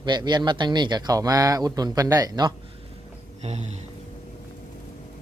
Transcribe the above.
แวะเวียนมาทางนี้ก็เข้ามาอุดหนุนเพิ่นได้เนาะ